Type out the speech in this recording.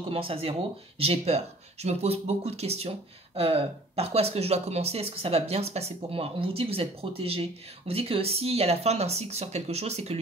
Commence à zéro, j'ai peur. Je me pose beaucoup de questions. Par quoi est-ce que je dois commencer? Est-ce que ça va bien se passer pour moi? On vous dit que vous êtes protégé. On vous dit que s'il y a la fin d'un cycle sur quelque chose, c'est que